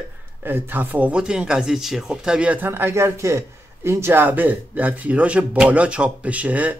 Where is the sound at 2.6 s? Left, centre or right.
Right.